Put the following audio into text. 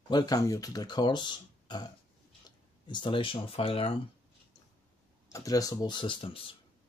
Welcome you to the course Installation of Fire Alarm Addressable Systems.